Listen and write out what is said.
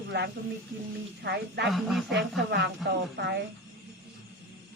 กหลานก็มีกินมีใช้ได้มีแสงสว่างต่อไป